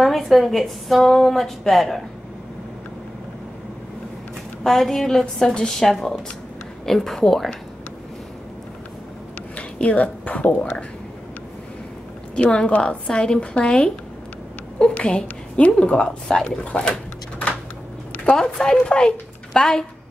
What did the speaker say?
Mommy's going to get so much better. Why do you look so disheveled and poor? You look poor. Do you want to go outside and play? Okay, you can go outside and play. Go outside and play. Bye.